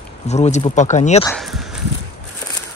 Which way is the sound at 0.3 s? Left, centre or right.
Centre.